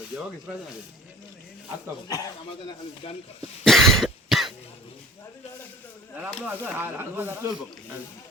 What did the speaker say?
जेव्हा घिसरायचं नाही आता बघ. चल बघ.